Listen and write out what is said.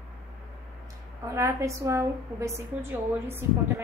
Olá, pessoal! O versículo de hoje se encontra